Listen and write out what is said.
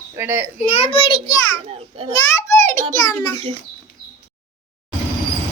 ഇവിടെ വീഡിയോ. പിടിക്ക്.